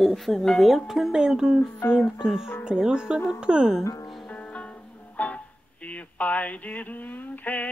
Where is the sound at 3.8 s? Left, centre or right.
Left.